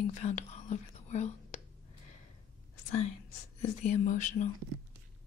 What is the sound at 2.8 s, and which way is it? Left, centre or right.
Speech, left.